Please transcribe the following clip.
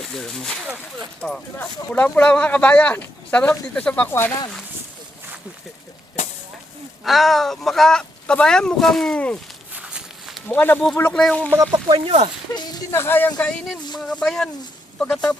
Oh, pulang-pula mga kabayan. Sarap dito sa Pakwanan. Kabayan, mukhang nabubulok na yung mga pakwan nyo ah. Eh, hindi na kayang kainin mga kabayan. Pagkatapos